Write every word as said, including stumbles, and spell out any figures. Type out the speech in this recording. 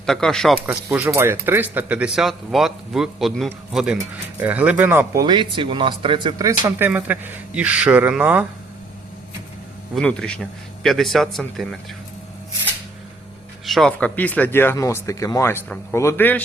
Така шафка споживає триста п'ятдесят ват в одну годину. Е, Глибина полиці у нас тридцять три сантиметри і ширина внутрішня п'ятдесят сантиметрів. Шафка після діагностики майстром холодильщиком.